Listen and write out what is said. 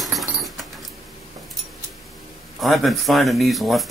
I've been finding these left